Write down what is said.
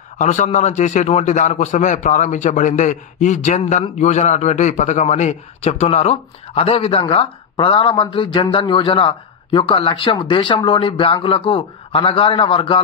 అనుసంధానం చేసేటువంటి దానికోసమే ప్రారంభించబడింది ఈ జన్ ధన్ యోజన అటువంటి పథకం అని చెప్తున్నారు. అదేవిధంగా ప్రధానమంత్రి జన్ ధన్ యోజన యొక్క లక్ష్యం దేశంలోని బ్యాంకులకు అణగారిన వర్గాల.